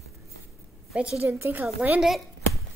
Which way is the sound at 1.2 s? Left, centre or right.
Right.